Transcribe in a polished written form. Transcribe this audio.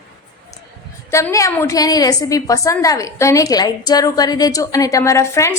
તમને આ મુઠિયાની રેસીપી પસંદ આવે તો એને એક લાઇક જરૂર કરી દેજો અને તમારા ફ્રેન્ડ્સ.